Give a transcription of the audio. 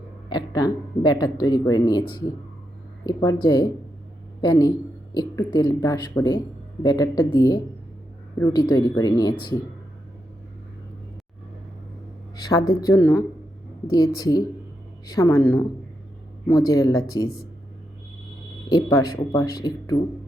একটা ব্যাটার তৈরি করে নিয়েছি। এ পর্যায়ে প্যানে একটু তেল ব্রাশ করে ব্যাটারটা দিয়ে রুটি তৈরি করে নিয়েছি। স্বাদের জন্য দিয়েছি সামান্য মোজারেলা চিজ। এপাশ ওপাশ একটু।